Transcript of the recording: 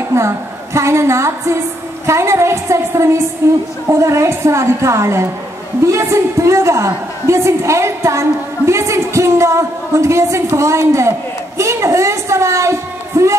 Keine Nazis, keine Rechtsextremisten oder Rechtsradikale. Wir sind Bürger, wir sind Eltern, wir sind Kinder und wir sind Freunde. In Österreich für